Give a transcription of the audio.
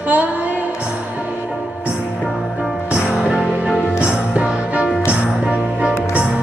Hi.